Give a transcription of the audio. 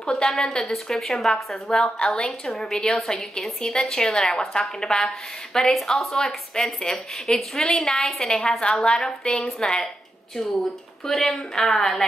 Put down in the description box as well a link to her video so you can see the chair that I was talking about. But it's also expensive. It's really nice and it has a lot of things that to put in,